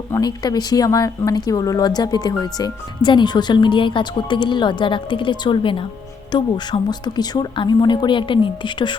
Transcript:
অনেকটা বেশি আমার মানে কি বলবো লজ্জা পেতে হয়েছে। জানি সোশ্যাল মিডিয়ায় কাজ করতে গেলে লজ্জা রাখতে গেলে চলবে না, তবু সমস্ত কিছুর আমি মনে করি একটা নির্দিষ্ট।